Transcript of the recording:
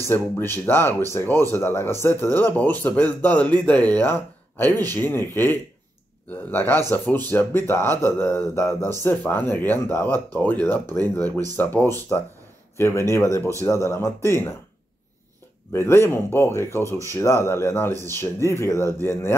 Pubblicità, queste cose dalla cassetta della posta per dare l'idea ai vicini che la casa fosse abitata da Stefania, che andava a togliere, a prendere questa posta che veniva depositata la mattina. Vedremo un po' che cosa uscirà dalle analisi scientifiche, dal DNA.